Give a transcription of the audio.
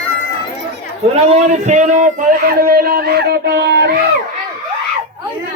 సునమోని సేను 11,116.